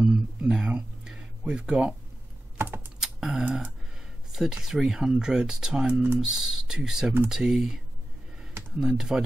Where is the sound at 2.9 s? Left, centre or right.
Centre.